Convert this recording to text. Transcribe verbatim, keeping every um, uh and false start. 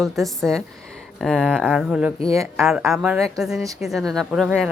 চলতেছে। আর হলো গিয়ে আর আমার একটা জিনিস কি জানেন আপুরা ভাইয়ারা?